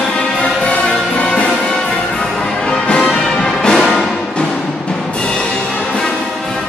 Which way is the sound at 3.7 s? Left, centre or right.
Centre.